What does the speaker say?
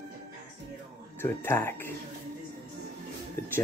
to attack the